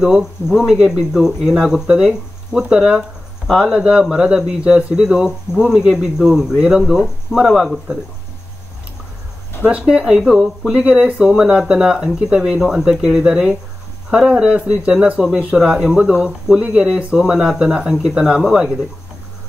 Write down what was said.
ಭೂಮಿಗೆ ಬಿದ್ದು ಏನಾಗುತ್ತದೆ? ಉತ್ತರ, ಆಲದ ಮರದ ಬೀಜ ಸಿಡಿದು ಭೂಮಿಗೆ ಬಿದ್ದು ಬೇರೊಂದು ಮರವಾಗುತ್ತದೆ. ಪ್ರಶ್ನೆ 5, ಪುಲಿಗೆರೆ ಸೋಮನಾಥನ ಅಂಕಿತವೇನು ಅಂತ ಕೇಳಿದರೆ ಹರಹರ ಶ್ರೀ ಚನ್ನಸೋಮೇಶ್ವರ ಎಂಬುದು ಪುಲಿಗೆರೆ ಸೋಮನಾಥನ ಅಂಕಿತನಾಮವಾಗಿದೆ.